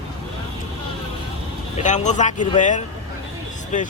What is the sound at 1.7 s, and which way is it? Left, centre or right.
Speech, left.